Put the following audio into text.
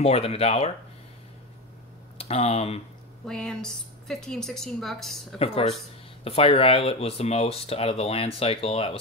More than $1. Lands 15, 16 bucks, of course. The Fire Islet was the most out of the land cycle. That was